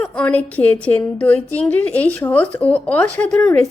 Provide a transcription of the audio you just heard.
অনেক খেয়েছেন। দই চিংড়ির এই সহজ ও অসাধারণ রেসিপি।